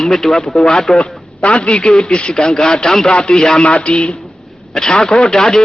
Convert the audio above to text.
Mitvā bhagavato santike paccekagāthaṃ bhāseyyāmāti. Atha kho tā